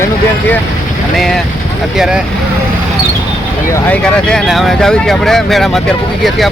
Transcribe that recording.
બેન છે અને અત્યારે હાઈ કરે છે અને અમે જાવી છીએ આપણે મેળામાં. અત્યારે પૂકી ગયા છીએ.